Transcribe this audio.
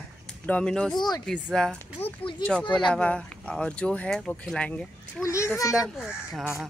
Domino's pizza, choco लावा और जो है वो खिलाएंगे। तो फिलहाल हाँ।